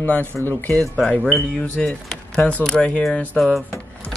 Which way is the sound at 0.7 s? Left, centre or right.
Centre.